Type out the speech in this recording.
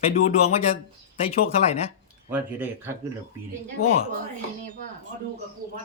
ไปดูดวงว่าจะได้โชคเท่าไหร่นะ ว่าสิได้คักขึ้นแล้วปีนี้ เป็นจังได๋ดวงปีนี้พ่อ หมอดูกับกูหมอ